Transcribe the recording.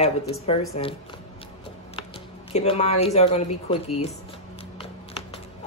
With this person. Keep in mind, these are going to be quickies.